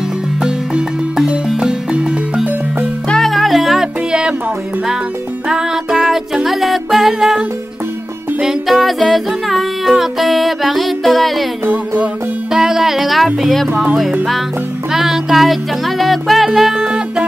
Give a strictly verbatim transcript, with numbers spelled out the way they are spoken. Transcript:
Tagale apiye mowe ma, ma ka changale gbele. Menta zezu na ya ke bangi tagale nyongo. Tagale apiye mowe ma, ma ka changale gbele.